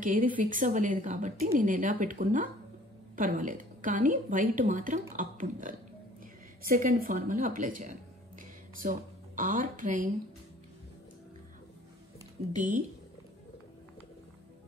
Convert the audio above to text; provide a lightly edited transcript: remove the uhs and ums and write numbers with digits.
ఏది ఫిక్స్ అవ్వలేదు కాబట్టి నేను ఎలా పెట్టుకున్నా పర్వాలేదు, కానీ వైట్ మాత్రం అప్ ఉండాలి. Second formula apply చేయాలి. So R prime D.